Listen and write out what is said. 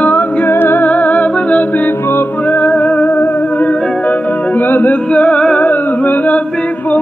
Hunger may not be for bread, where the thirst may not be for.